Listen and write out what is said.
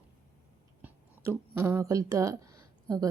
ಕಲಿತಾ.